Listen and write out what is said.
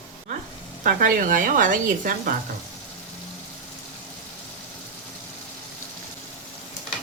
தக்காளி வெங்காயம் வதங்கிருச்சான்னு பார்க்கலாம்.